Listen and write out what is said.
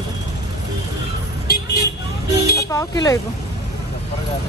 పావు కిలో ఇవ్వు.